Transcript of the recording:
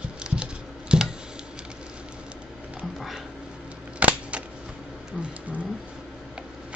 Опа. Угу.